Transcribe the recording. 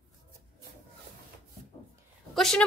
Question.